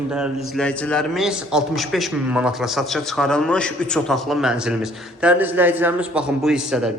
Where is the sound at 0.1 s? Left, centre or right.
Centre.